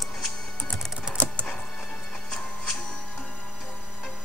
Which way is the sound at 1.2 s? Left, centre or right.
Left.